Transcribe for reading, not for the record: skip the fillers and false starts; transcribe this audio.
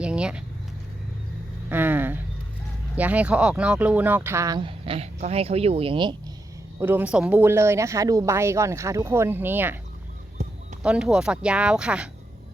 อย่างเงี้ย อย่าให้เขาออกนอกลู่นอกทางอ่ะก็ให้เขาอยู่อย่างนี้ อุดมสมบูรณ์เลยนะคะ ดูใบก่อนค่ะทุกคนเนี่ย ต้นถั่วฝักยาวค่ะ